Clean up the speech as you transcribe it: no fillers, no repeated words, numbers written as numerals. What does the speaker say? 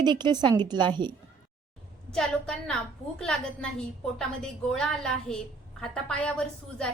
देखील सांगितलं आहे. ज्या लोकांना भूक लागत नाही, पोटामध्ये गोळा आला आहे, हातापायावर सूज आहे.